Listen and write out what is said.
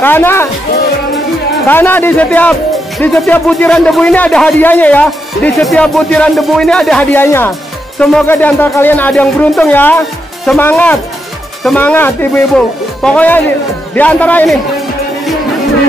Karena di setiap butiran debu ini ada hadiahnya ya. Di setiap butiran debu ini ada hadiahnya. Semoga di antara kalian ada yang beruntung ya. Semangat, semangat ibu-ibu. Pokoknya di antara ini.